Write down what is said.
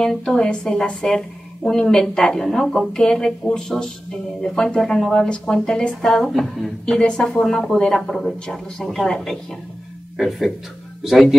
Es el hacer un inventario, ¿no? Con qué recursos de fuentes renovables cuenta el Estado y de esa forma poder aprovecharlos en cada región. Perfecto. Pues ahí.